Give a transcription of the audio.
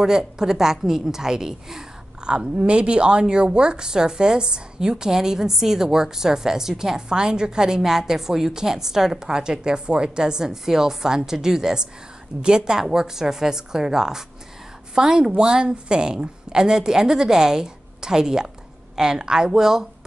It, put it back neat and tidy. Maybe on your work surface, you can't even see the work surface. You can't find your cutting mat, therefore you can't start a project, therefore it doesn't feel fun to do this. Get that work surface cleared off. Find one thing, and then at the end of the day, tidy up. And I will